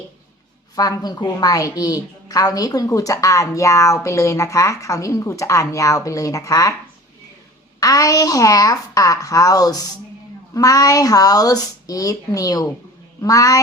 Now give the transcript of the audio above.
ฟังคุณครูใหม่อีก คราวนี้คุณครูจะอ่านยาวไปเลยนะคะ คราวนี้คุณครูจะอ่านยาวไปเลยนะคะ I have a house. My house is new. My